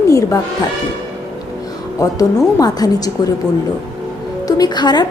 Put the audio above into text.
নির্বাক থাকি। অতনু মাথা নিচু করে বলল, তুমি খারাপ।